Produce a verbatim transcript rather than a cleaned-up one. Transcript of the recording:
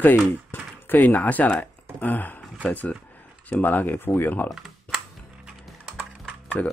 可以可以拿下来。啊，再次先把它给复原好了。这个。